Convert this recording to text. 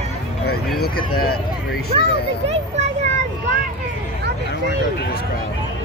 All right, you look at that. Where you should. The gay flag has gotten on the I don't want to go through this crowd.